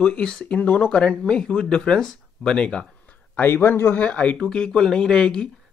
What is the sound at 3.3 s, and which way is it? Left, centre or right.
Speech, left.